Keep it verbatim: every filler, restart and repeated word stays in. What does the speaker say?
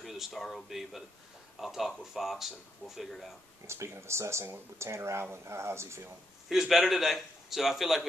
Who the starter will be, but I'll talk with Fox and we'll figure it out. And speaking of assessing, with Tanner Allen, how, how's he feeling? He was better today, so I feel like we.